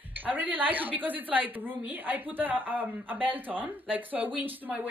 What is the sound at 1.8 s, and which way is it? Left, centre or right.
Speech, right.